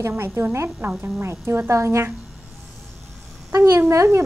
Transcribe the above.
Chân mày chưa nét, đầu chân mày chưa tơ nha. Tất nhiên nếu như